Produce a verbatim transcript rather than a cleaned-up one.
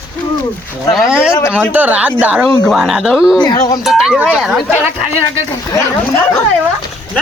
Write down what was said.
એ, તમને તો રાત દાડો ઊંઘવાના તો. હેડો આમ જતા. એવા હેરાન. પેલા ખાલી રાખે. એવા.